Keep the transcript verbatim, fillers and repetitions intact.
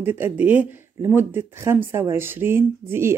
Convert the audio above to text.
قد إيه؟ لمدة خمسة وعشرين دقيقة.